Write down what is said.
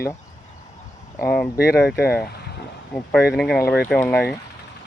Beer అయితే 35 నుంచి 40 అయితే ఉన్నాయి.